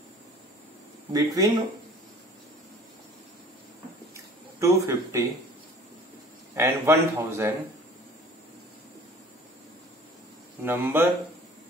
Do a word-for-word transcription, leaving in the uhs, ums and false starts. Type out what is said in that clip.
Between two fifty and one thousand, number.